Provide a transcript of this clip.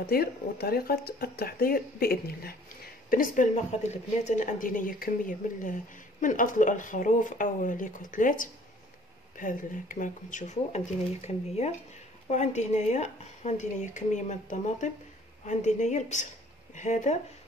المقادير وطريقه التحضير بإذن الله. بالنسبة للمقادير البنات، أنا عندي هنايا كمية من أصل الخروف أو les côtelettes بهذا كما راكم تشوفوا. عندي هنايا كمية، وعندي هنايا كمية من الطماطم، وعندي هنايا البصل. هذا.